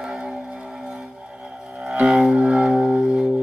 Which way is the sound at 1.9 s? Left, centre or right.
Centre.